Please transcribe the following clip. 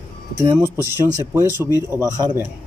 Tenemos posición, se puede subir o bajar, vean.